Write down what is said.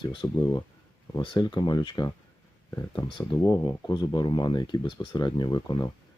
Особливо Василька Малючка, там Садового, Козуба Романа, який безпосередньо виконав.